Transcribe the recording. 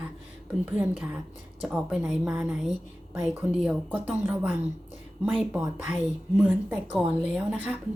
เพื่อนๆค่ะ จะออกไปไหนมาไหน ไปคนเดียวก็ต้องระวังไม่ปลอดภัยเหมือนแต่ก่อนแล้วนะคะ